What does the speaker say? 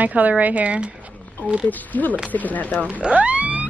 My color right here. Oh, bitch, you would look sick in that though.